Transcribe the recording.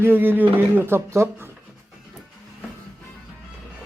Geliyor geliyor geliyor, tap tap.